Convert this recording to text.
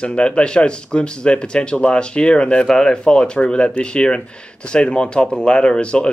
And they showed glimpses of their potential last year, and they've followed through with that this year. And to see them on top of the ladder is